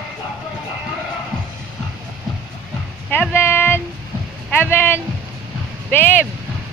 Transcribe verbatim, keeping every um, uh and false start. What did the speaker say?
Heaven! Heaven! Babe!